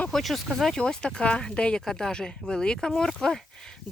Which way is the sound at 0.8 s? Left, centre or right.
Centre.